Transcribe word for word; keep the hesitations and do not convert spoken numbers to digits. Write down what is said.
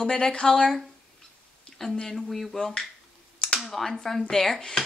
Bit of color, and then we will move on from there.